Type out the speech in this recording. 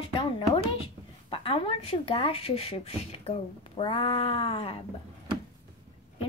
Don't notice, but I want you guys to subscribe. You